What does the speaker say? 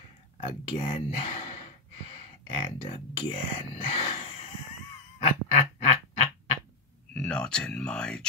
Again and again. Not in my